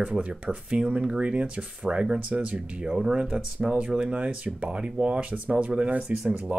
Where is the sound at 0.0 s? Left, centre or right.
Right.